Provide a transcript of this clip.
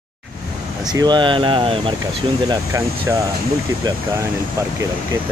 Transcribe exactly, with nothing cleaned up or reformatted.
Así va la demarcación de la cancha múltiple acá en el Parque de la Horqueta.